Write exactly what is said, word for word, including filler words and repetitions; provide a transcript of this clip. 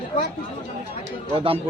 ও দাম।